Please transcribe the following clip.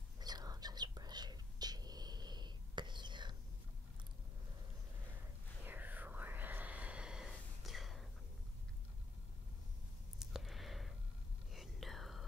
So I'll just brush your cheeks, your forehead, your nose.